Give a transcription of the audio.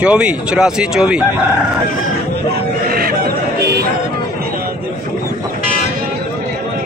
24 84 24।